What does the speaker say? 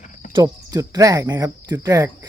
จบจุดแรกนะครับ จุดแรก